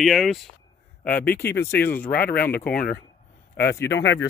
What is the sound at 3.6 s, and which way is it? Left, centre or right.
Speech, left.